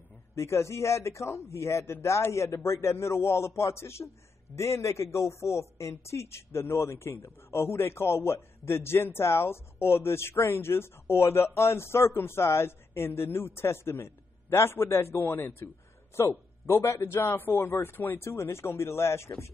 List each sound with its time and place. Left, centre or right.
0.4 s a man's voice: left